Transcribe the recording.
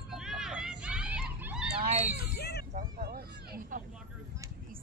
Nice. Is that what that was?